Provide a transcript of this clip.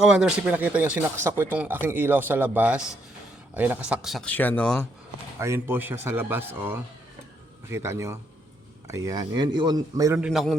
Wonders, pinakita niyo, sinaksak ko itong aking ilaw sa labas. Ayun, nakasaksak siya, no? Ayun po siya sa labas, oh. Nakita nyo? Ayan. Ayun, mayroon din akong